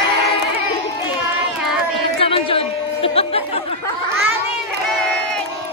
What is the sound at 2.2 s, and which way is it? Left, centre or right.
Chatter, centre.